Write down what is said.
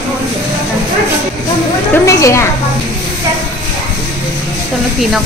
तुम नहीं जाएगा? चलो तीनों।